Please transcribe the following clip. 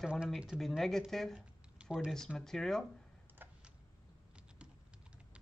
I want it to be negative for this material.